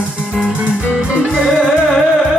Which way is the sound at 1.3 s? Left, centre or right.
Centre.